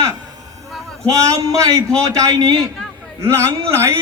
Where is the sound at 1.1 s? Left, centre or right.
Right.